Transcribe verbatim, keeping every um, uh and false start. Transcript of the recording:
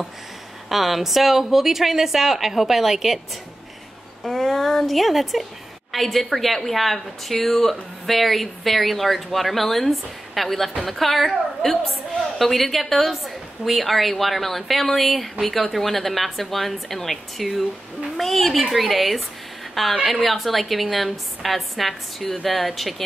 Um, so we'll be trying this out. I hope I like it. And yeah, that's it. I did forget we have two very, very large watermelons that we left in the car. Oops. But we did get those. We are a watermelon family. We go through one of the massive ones in like two, maybe three days. Um, and we also like giving them as snacks to the chicken.